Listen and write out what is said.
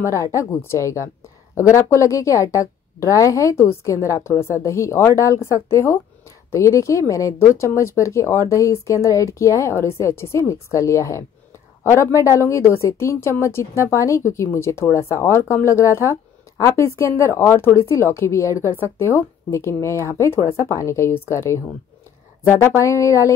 हमारा आटा गूंथ जाएगा। अगर आपको लगे कि आटा ड्राई है तो उसके अंदर आप थोड़ा सा दही और डाल सकते हो। तो ये देखिए, मैंने 2 चम्मच भर के और दही इसके अंदर ऐड किया है और इसे अच्छे से मिक्स कर लिया है। और अब मैं डालूंगी 2 से 3 चम्मच जितना पानी, क्योंकि मुझे थोड़ा सा और कम लग रहा था। आप इसके अंदर और थोड़ी सी लौकी भी ऐड कर सकते हो, लेकिन मैं यहाँ पे थोड़ा सा पानी का यूज़ कर रही हूँ। ज़्यादा पानी नहीं डालेंगे।